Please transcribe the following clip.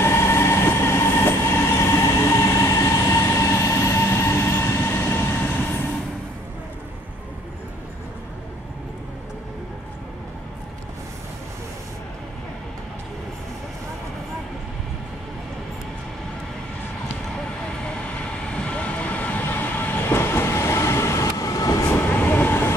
(no speech)